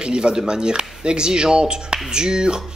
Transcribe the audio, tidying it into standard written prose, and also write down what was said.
Il y va de manière exigeante, dure.